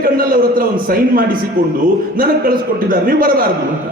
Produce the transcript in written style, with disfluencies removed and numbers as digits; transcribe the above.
ಕಣ್ಣಲ್ಲಿ ಅವ್ರ ಹತ್ರ ಒಂದು ಸೈನ್ ಮಾಡಿಸಿಕೊಂಡು ನನಗೆ ಕಳಿಸ್ಕೊಟ್ಟಿದ್ದಾರೆ, ನೀವು ಬರಬಾರ್ದು ಅಂತ.